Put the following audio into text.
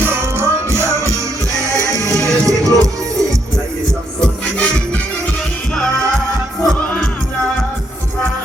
ของกำแพงคือที่ลูกใจสับสน หากคนลา